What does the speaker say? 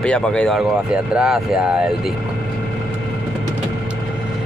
Pilla porque ha ido algo hacia atrás, hacia el disco.